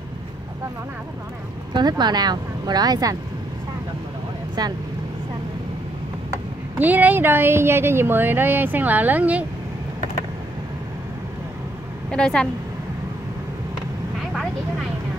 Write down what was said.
Coi màu nào thích màu nào? Con thích màu nào? Màu đỏ hay xanh? Xanh. Xanh. Xanh. Nhí lấy đôi cho dì 10 đôi sen lờ lớn nhí. Cái đôi xanh. Nãy bảo nó chỉ chỗ này nè.